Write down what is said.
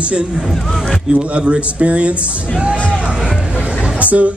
You will ever experience. So.